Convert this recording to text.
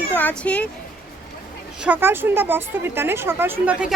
তো আছি সকাল সন্ধ্যা বস্ত্রবিতানে। সকাল সন্ধ্যা থেকে।